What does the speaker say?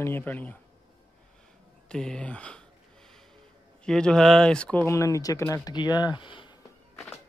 देनियाँ पैनियाँ। तो ये जो है इसको हमने नीचे कनेक्ट किया है।